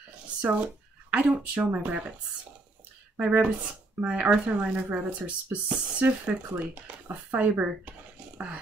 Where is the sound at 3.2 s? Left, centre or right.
Centre.